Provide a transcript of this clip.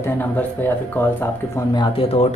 हैं नंबर्स पे या फिर कॉल्स आपके फ़ोन में आती है तो।